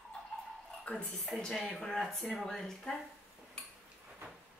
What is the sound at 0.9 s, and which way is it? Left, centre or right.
Speech, left.